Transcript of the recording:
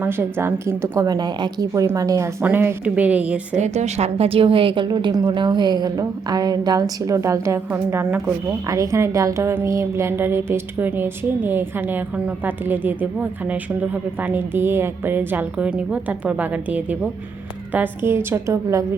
মাংসের দাম কিন্তু কমে নাই, একই পরিমাণে আছে, মনে হয় একটু বেড়ে গেছে। তো শাক ভাজিও হয়ে গেল, ডিম ভুনাও হয়ে গেল, আর ডাল ছিল, ডালটা এখন রান্না করব। আর এখানে ডালটাও আমি ব্লেন্ডারে পেস্ট করে নিয়েছি, নিয়ে এখানে এখন পাতিলে দিয়ে দেবো। এখানে সুন্দরভাবে পানি দিয়ে একবারে জাল করে নিব, তারপর বাগার দিয়ে দেব। তো আজকে ছোট ব্লগ।